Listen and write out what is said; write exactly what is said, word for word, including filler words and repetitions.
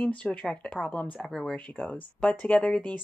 Seems to attract problems everywhere she goes. But together, these